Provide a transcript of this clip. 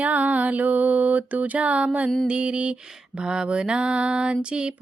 आलो तुझ्या मंदिरी, भावनांची.